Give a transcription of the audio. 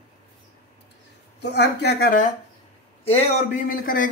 तो अब क्या कर रहा है, ए और बी मिलकर एक